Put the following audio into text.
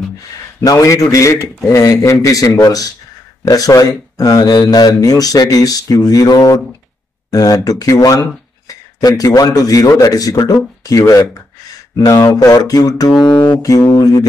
Now we need to delete empty symbols. That's why the new set is Q0 to Q1, then Q1 to 0, that is equal to QF. Now for Q2, Q.